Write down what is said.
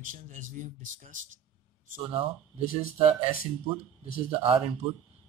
As we have discussed. So now this is the S input, this is the R input.